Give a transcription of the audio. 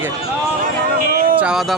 চাওয়া দাম।